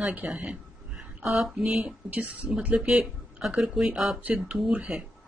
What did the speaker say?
क्या है? आपने जिस, मतलब कि अगर कोई आपसे दूर है।